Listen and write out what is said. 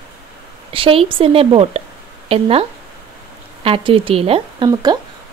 Shapes in A boat എന്ന ആക്ടിവിറ്റിയിൽ നമുക്ക്